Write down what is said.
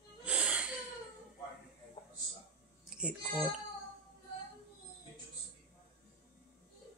It good.